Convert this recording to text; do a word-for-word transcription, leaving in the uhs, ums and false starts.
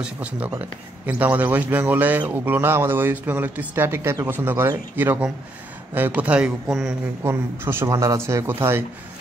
বেশি পছন্দ করে। কিন্তু আমাদের ওয়েস্ট বেঙ্গলে ওগুলো না, আমাদের ওয়েস্ট বেঙ্গলে একটু স্ট্যাটিক টাইপের পছন্দ করে। কীরকম, কোথায় কোন কোন শস্য ভাণ্ডার আছে, কোথায়।